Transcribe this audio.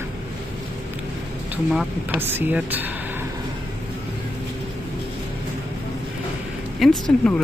Tomaten passiert. Instant Nudeln.